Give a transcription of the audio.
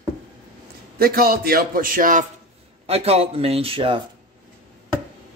They call it the output shaft. I call it the main shaft.